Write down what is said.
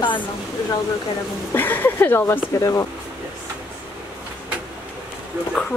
Ah não, eu já levei o que era bom. Já levaste que era bom.